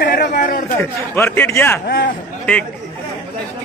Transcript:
Worth it ᱜᱮᱭᱟ? ᱴᱷᱤᱠ᱾